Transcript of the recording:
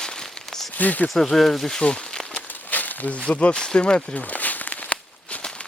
Скільки це вже я відійшов? Десь до 20 метрів.